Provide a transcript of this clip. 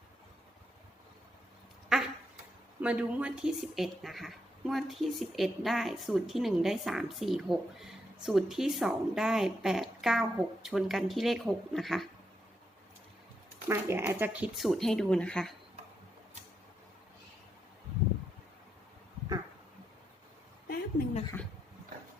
อ่ะ มาดูงวดที่ 11 นะคะ งวดที่ 11 ได้สูตรที่ 1 ได้ 3 4 6 สูตรที่ 2 ได้ 8 9 6 ชนกันที่เลข 6 นะคะ มาเดี๋ยวอาจจะคิดสูตรให้ดูนะคะ อ่ะ แป๊บนึงนะคะ